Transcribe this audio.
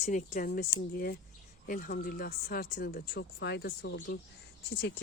Sineklenmesin diye. Elhamdülillah sarçının da çok faydası oldu. Çiçekler.